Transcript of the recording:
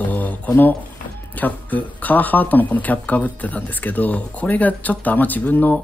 このキャップ、カーハートのこのキャップかぶってたんですけど、これがちょっとあんま自分の